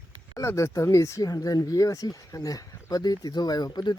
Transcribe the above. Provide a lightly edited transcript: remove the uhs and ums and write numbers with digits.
હાલો દોસ્તો, અમે સિંહણ જઈને બી આવ્યા છીએ અને પદ્ધતિ જોવા આવ્યો. પદ્ધતિ.